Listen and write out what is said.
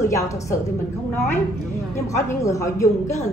Người giàu thật sự thì mình không nói, nhưng mà có những người họ dùng cái hình.